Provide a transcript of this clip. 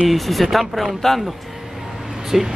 Y si se están preguntando, sí,